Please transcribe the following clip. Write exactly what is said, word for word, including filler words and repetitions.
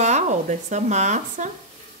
Ó, dessa massa.